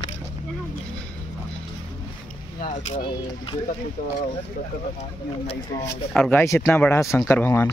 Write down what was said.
और गाइस इतना बड़ा शंकर भगवान।